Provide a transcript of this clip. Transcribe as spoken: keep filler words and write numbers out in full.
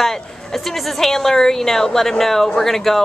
But as soon as his handler, you know, let him know we're gonna go.